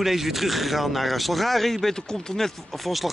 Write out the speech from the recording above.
Ineens weer teruggegaan naar Slagharen. Je komt toch net van Slagharen.